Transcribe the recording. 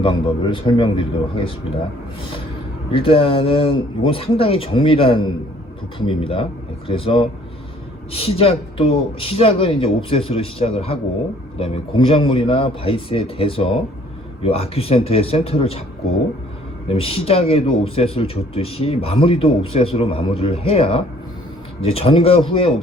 방법을 설명드리도록 하겠습니다. 일단은 이건 상당히 정밀한 부품입니다. 그래서 시작은 이제 offset으로 시작을 하고, 그 다음에 공작물이나 바이스에 대서 요 아큐센터의 센터를 잡고, 그다음에 시작에도 offset을 줬듯이 마무리도 offset으로 마무리를 해야 이제 전과 후에.